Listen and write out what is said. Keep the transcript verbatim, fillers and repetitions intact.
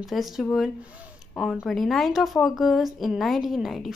Festival on twenty-ninth of August in nineteen ninety.